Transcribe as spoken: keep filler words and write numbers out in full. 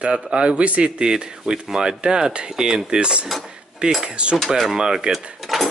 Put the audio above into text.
That I visited with my dad in this big supermarket.